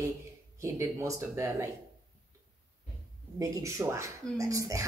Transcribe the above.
He did most of the like making sure that the